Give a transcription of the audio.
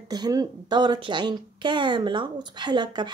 دهن دورة العين كاملة وبحال هكا.